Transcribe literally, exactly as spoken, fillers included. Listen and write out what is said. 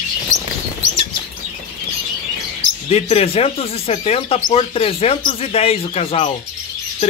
De trezentos e setenta por trezentos e dez o casal.